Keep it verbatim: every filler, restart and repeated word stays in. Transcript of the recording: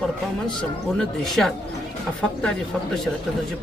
Performance संपूर्ण देशात हा फक्त आणि फक्त शरदचंद्रजी.